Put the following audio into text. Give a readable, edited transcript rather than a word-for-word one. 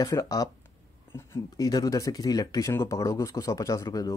या फिर आप इधर उधर से किसी इलेक्ट्रीशियन को पकड़ोगे, उसको 150 रुपये दोगे।